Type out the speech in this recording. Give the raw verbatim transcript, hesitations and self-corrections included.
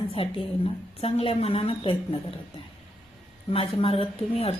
साठी आहे ना चांगल्या मनानं प्रयत्न करत आहे. माझ्या मार्गात तुम्ही.